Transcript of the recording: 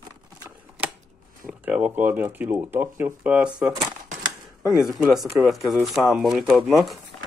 Le kell vakarni a kiló taknyot persze. Megnézzük, mi lesz a következő számban, mit adnak.